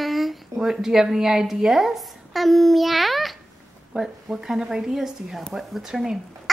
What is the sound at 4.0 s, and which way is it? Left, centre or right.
Speech, centre.